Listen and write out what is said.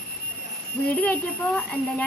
വീട് കയറ്റിയപ്പോൾ എന്താ ഞാൻ.